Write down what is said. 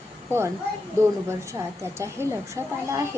पण 2 वर्षात त्याच्या हे लक्षात आलं आहे.